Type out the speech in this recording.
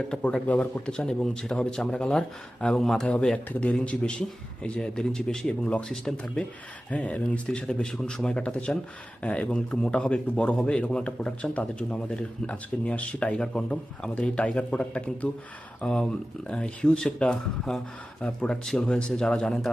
একটা প্রোডাক্ট ব্যবহার করতে চান এবং যেটা হবে চামড়া কালার এবং মাথায় হবে 1 থেকে 1.5 ইঞ্চি বেশি, এই যে 1.5 ইঞ্চি বেশি এবং লক সিস্টেম থাকবে, হ্যাঁ, এবং স্ত্রীর সাথে বেশিক্ষণ সময় কাটাতে চান এবং একটু মোটা হবে, একটু বড় হবে, এরকম একটা প্রোডাক্ট চান, তাদের জন্য আমাদের আজকে নিয়ে আসছি টাইগার কন্ডম। আমাদের এই টাইগার প্রোডাক্টটা কিন্তু হিউজ একটা প্রোডাক্ট সেল হয়েছে, যারা জানেন তারা।